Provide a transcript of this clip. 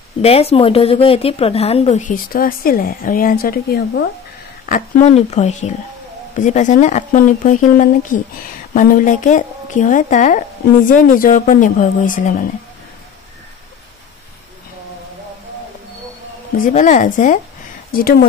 ডেছ মধ্যযুগৰ এটি প্ৰধান বৈশিষ্ট্য আছিলে। আৰু ইয়াৰ আনচাৰটো কি হ'ব? আত্মনিৰ্ভৰশীল। বুজি পাইছানে? আত্মনিৰ্ভৰশীল মানে কি? মানুহবিলাকে কি হয়, তাৰ নিজে নিজৰ ওপৰত নিৰ্ভৰ কৰিছিলে মানে। বুজি পালা যে যিটো